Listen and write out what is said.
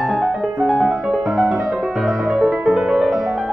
(no speech)